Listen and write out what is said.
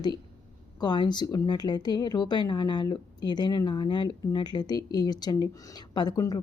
Coins ఉన్నట్లయితే రూపాయి నాణాలు ఏదైనా నాణ్యాలు ఉన్నట్లయితే వేయొచ్చండి. 11.